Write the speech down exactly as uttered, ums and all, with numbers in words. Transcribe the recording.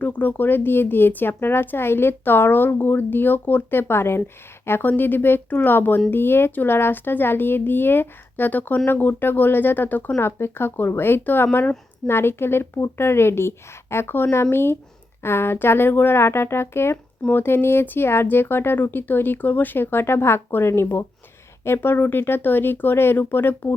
টুকরো করে দিয়ে দিয়েছি। আপনারা চাইলে তরল গুড় দিয়েও করতে পারেন। এখন দিয়ে দিব একটু লবণ, দিয়ে চুলার আঁচটা জ্বালিয়ে দিয়ে যতক্ষণ না গুড়টা গলে যায় ততক্ষণ অপেক্ষা করব। এই তো আমার নারিকেলের পুরটা রেডি। এখন আমি চালের গুঁড়ার আটাটাকে মথে নিয়েছি, আর যে কয়টা রুটি তৈরি করব সে কয়টা ভাগ করে নিব। এরপর রুটিটা তৈরি করে এর উপরে পুর।